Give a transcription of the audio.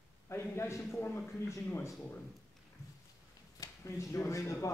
Aviation Forum or Community Noise Forum? Community Noise You mean the Forum.